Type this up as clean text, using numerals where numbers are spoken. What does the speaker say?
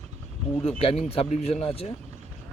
পুরো Canning sub division আছে।